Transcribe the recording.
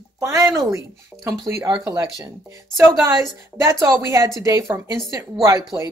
Finally complete our collection. So guys, that's all we had today from Instant RaiPlay.